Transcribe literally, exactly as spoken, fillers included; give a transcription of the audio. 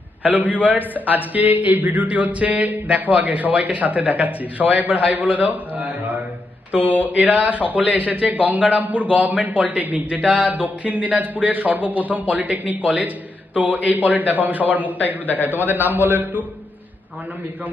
Hello viewers, আজকে এই ভিডিওটি হচ্ছে, দেখো আগে সবাইকে সাথে দেখাচ্ছি, সবাই একবার হাই বলে দাও। তো এরা সকলে এসেছে গঙ্গারামপুর গভর্নমেন্ট পলিটেকনিক, যেটা দক্ষিণ দিনাজপুরের সর্বপ্রথম পলিটেকনিক কলেজ। তো এই পলিট দেখো, আমি সবার মুখটা একটু দেখাই। তোমাদের নাম বলো একটু। আমার নাম বিক্রম।